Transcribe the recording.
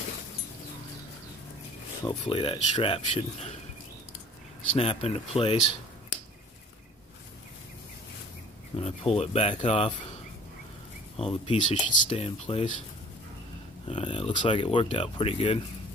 Hopefully that strap should snap into place. When I pull it back off, all the pieces should stay in place. Alright, that looks like it worked out pretty good.